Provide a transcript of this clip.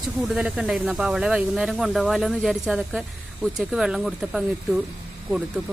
കൂടുതലൊക്കെ ഉണ്ടായിരുന്നു. അപ്പോൾ അവളെ വൈകുന്നേരം കൊണ്ടുപോകാമല്ലോ എന്ന് വിചാരിച്ച് അതൊക്കെ ഉച്ചയ്ക്ക് വെള്ളം കൊടുത്തപ്പോൾ അങ്ങ് ഇട്ടു കൊടുത്തു. ഇപ്പോൾ.